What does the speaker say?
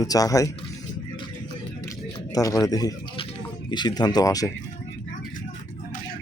চা খাই, তারপরে দেখি কি সিদ্ধান্ত আসে।